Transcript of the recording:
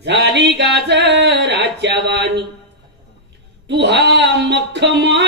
झाली गाजराच्या वाणी, तुहा मखमा.